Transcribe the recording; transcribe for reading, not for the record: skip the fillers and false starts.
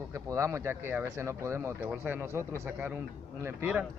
Que podamos, ya que a veces no podemos de bolsa de nosotros sacar un lempira.